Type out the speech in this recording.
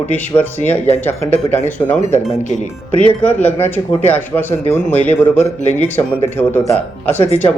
कोटीश्वर सिंह यांच्या खंडपीठाने सुनावणी दरम्यान केली. प्रियकर लग्नाचे खोटे आश्वासन देऊन महिलेबरोबर लैंगिक संबंध ठेवत होता, असं तिच्या.